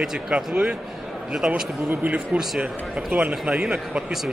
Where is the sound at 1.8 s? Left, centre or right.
Right.